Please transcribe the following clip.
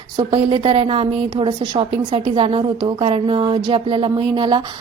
So पहिले तर आहे ना, आम्ही थोडंसं शॉपिंगसाठी जाणार होतो, कारण जे आपल्याला महिन्याला.